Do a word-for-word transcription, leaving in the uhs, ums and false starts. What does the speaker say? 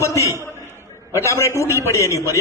પતિ એટલે આપણે તૂટી પડીએ એની ઉપર.